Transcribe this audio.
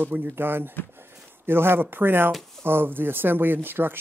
When you're done, it'll have a printout of the assembly instructions.